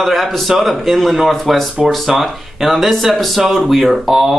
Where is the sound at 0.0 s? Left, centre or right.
Centre.